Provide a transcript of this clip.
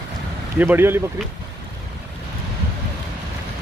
ये बड़ी वाली बकरी?